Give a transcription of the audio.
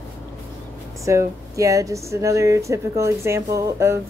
So yeah, just another typical example of